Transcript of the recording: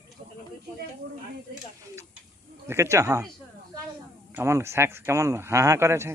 দেখেছ? হ্যাঁ, কেমন স্যাক্স, কেমন হ্যাঁ হ্যাঁ করে।